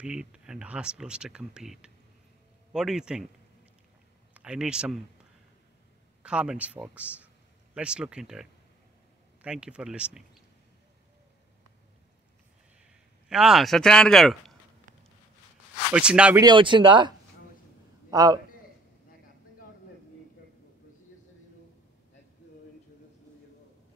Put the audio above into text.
And hospitals to compete. What do you think? I need some comments, folks. Let's look into it. Thank you for listening. Satyanarayana గారు, వచ్చిందా video? వచ్చిందా?